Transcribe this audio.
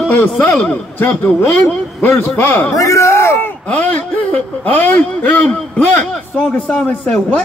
Of Solomon, chapter 1, verse 5. Bring it out! I am black. Song of Solomon said what?